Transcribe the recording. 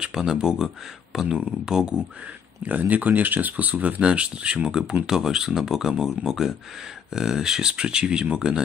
Panu Bogu, niekoniecznie w sposób wewnętrzny, tu się mogę buntować, tu na Boga mogę się sprzeciwić, mogę